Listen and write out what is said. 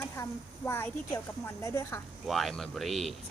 ทำไวน์ที่เกี่ยวกับหม่อนได้ด้วยค่ะ ไวน์มัลเบอรี่